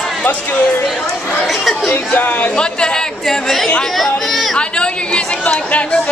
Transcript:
Muscular, big guy. What the heck, Devin? I know you're using like that.